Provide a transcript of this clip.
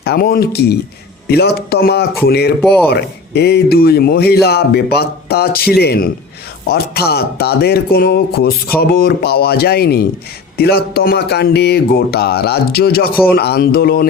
এমনকি তিলোত্তমা খুনের পর এই দুই মহিলা বেপাত্তা ছিলেন, অর্থাৎ তাদের কোনো খোঁজখবর পাওয়া যায়নি। তিলোত্তমা কাণ্ডে গোটা রাজ্য যখন আন্দোলনে।